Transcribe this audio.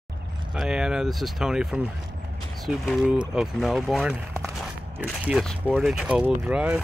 Hi Anna, this is Tony from Subaru of Melbourne. Your Kia Sportage all-wheel drive.